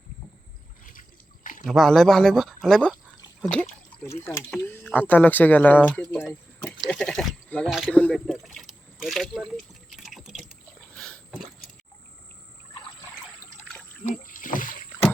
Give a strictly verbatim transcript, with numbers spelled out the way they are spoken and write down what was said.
बा आलाय बा, आलाय बा, आलाय बा. ओके. कधी सांगशील? आता लक्ष गेला. लक्षात नाही. बघा, असे पण भेटतात. टच मारली.